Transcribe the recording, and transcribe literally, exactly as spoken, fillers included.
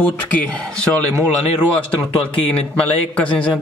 Putki, se oli mulla niin ruostunut tuolta kiinni, että mä leikkasin sen.